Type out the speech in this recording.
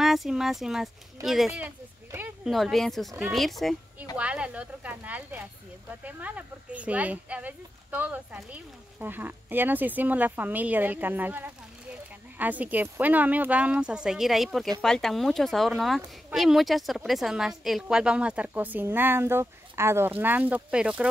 Más y más y más. No olviden suscribirse. No olviden suscribirse. Igual al otro canal de Así es Guatemala, porque igual a veces todos salimos. Ajá, ya nos hicimos la familia del canal. La familia del canal. Así que bueno, amigos, vamos a seguir ahí porque faltan muchos adornos más y muchas sorpresas más, el cual vamos a estar cocinando, adornando, pero creo